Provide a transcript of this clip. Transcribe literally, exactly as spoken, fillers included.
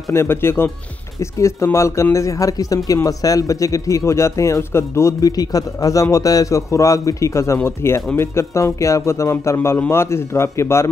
अपने बच्चे को। इसके इस्तेमाल करने से हर किस्म के मसाइल बच्चे के ठीक हो जाते हैं, उसका दूध भी ठीक हज़म होता है, उसका खुराक भी ठीक हज़म होती है। उम्मीद करता हूँ कि आपको तमाम तर मालूमात इस ड्रॉप के बारे में।